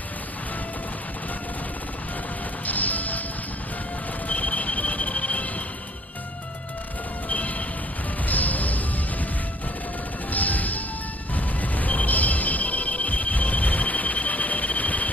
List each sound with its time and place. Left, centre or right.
2.6 s music: left
4.3 s music: left
7.2 s train: left
8.3 s music: left
10.3 s smash: left
11.3 s music: left